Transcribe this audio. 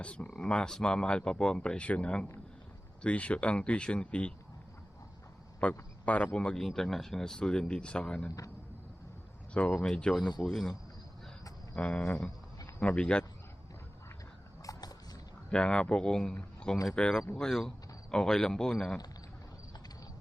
Mas mamahal pa po ang presyo ng tuition fee para po maging international student dito sa Canada. So medyo ano po yun, no? Mabigat. Kaya nga po kung may pera po kayo, okay lang po na.